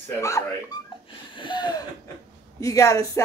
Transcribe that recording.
Said it right. You got to.